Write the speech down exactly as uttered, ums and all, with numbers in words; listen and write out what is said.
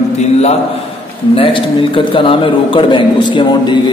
तीन लाख। नेक्स्ट मिलकत का नाम है रोकड़ बैंक, उसकी अमाउंट दी गई।